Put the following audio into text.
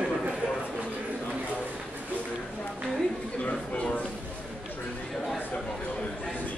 Third floor, Trinity, step off the elevator.